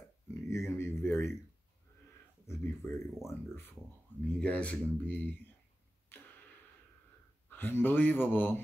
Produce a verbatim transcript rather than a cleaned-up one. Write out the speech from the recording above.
You're gonna be very, it'll be very wonderful. I mean, you guys are gonna be unbelievable.